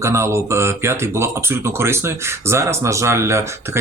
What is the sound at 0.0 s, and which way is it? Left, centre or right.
Speech, right.